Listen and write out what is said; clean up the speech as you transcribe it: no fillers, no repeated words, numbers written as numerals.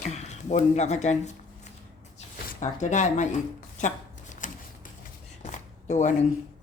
บนเราก็จะ อยากจะได้มาอีกสัก ตัวหนึ่ง